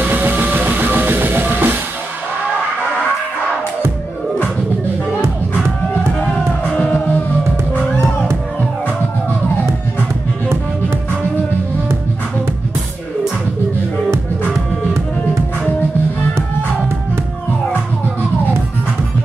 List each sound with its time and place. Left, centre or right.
0.0 s music: right